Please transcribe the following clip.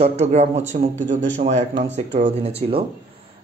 চট্টগ্রাম হচ্ছে মুক্তিযুদ্ধের সময় ১ নং সেক্টর অধীনে ছিল।